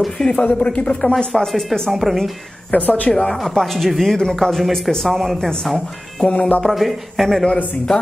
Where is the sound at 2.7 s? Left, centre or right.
Left.